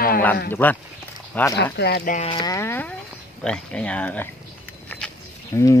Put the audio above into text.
Ngon lành, dục lên. Quá đã. Thật là đã. Đây cả nhà đây.